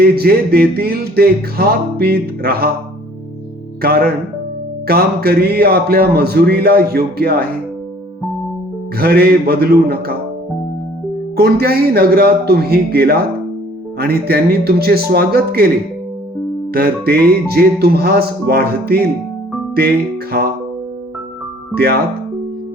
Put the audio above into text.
जे देतील ते खात पीत राहा, कारण कामकरी आपल्या मजुरीला योग्य आहे. घरे बदलू नका. कोणत्याही नगरात तुम्ही गेलात आणि त्यांनी तुमचे स्वागत केले, तर ते जे तुम्हास वाढतील ते खा. त्यात.